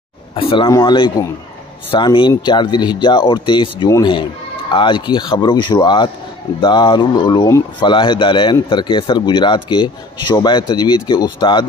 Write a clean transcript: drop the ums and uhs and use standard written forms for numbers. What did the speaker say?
अस्सलामुअलैकुम सामीन, 4 ज़िलहिज्जा और 23 जून है। आज की ख़बरों की शुरुआत दारुल उलूम फलाह दारैन तरकेसर गुजरात के शोबा तजवीद के उस्ताद।